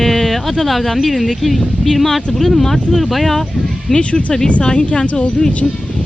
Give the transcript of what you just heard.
Adalardan birindeki bir martı. Buranın martıları bayağı meşhur tabii, sahil kenti olduğu için.